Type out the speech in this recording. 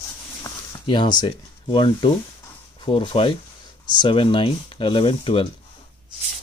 यहाँ से 1 2 4 5 7 9 11 12।